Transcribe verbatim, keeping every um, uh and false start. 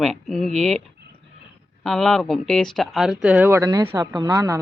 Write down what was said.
இங்கேயே நல்லாயிருக்கும் டேஸ்ட்டாக. அறுத்து உடனே சாப்பிட்டோம்னா நல்லா.